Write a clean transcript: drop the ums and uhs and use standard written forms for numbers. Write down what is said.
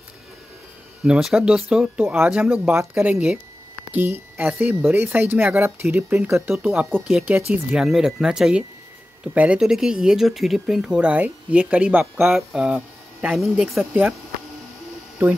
नमस्कार दोस्तों, तो आज हम लोग बात करेंगे कि ऐसे बड़े साइज में अगर आप 3D print करते हो तो आपको क्या क्या चीज़ ध्यान में रखना चाहिए। तो पहले तो देखिए, ये जो 3D print हो रहा है ये करीब आपका टाइमिंग देख सकते हैं आप।